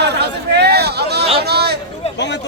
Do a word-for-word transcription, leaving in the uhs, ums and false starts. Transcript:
สามสิบวิ เอาหน่อยเอาหน่อย ป้องกันตัว